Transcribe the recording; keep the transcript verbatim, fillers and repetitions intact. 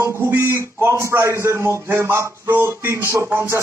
খুবই কম প্রাইসের মধ্যে মাত্র তিনশো পঞ্চাশ।